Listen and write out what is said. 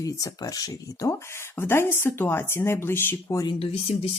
Дивіться перше відео. В даній ситуації найближчий корінь до 80.